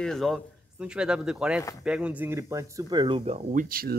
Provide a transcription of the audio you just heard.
Resolve. Se não tiver WD-40, pega um desengripante Super Lube, ó, Witch.